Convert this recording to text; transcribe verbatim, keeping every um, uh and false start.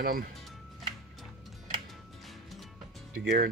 Them to guarantee.